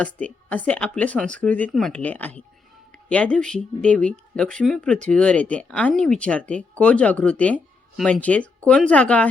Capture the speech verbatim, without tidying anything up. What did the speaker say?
असते असे आपल्या संस्कृतीत म्हटले आहे. या दिवशी देवी लक्ष्मी पृथ्वीवर येते आणि विचारते, को जागृते, म्हणजेच कोण जागा आहे?